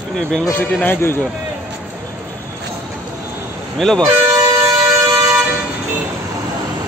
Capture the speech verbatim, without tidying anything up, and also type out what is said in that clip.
Ini Bangalore City naik jo. Melo ba.